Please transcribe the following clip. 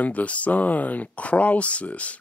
The sun crosses